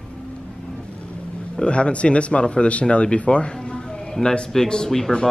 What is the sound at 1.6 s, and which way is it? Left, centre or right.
Speech, left.